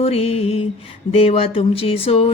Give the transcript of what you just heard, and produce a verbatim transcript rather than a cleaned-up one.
देवा तुमची.